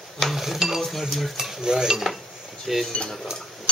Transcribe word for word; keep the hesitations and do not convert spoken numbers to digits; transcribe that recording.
Uh, heavy water reactor. Right. In.